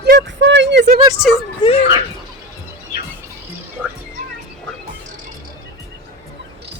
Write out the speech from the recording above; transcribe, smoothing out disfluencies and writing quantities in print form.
Jak fajnie, zobaczcie, dym.